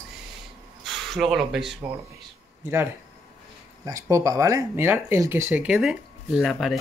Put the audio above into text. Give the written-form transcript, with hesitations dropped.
Uf, luego los veis, luego los veis. Mirad, las popas, ¿vale? Mirad el que se quede la pareja.